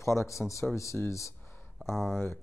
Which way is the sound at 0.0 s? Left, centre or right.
Left.